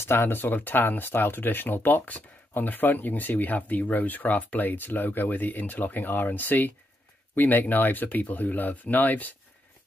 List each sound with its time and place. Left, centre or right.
0.0 s speech: left